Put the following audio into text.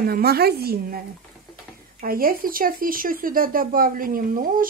Магазинная. А я сейчас еще сюда добавлю немножко.